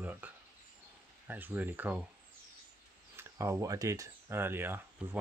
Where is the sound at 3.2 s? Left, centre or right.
Centre.